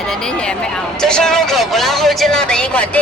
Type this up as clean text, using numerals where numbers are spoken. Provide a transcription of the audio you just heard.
แต่นี่เฮียไม่เอา 这是入口不辣后劲辣的一款电。